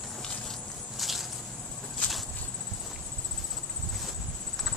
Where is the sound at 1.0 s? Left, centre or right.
Centre.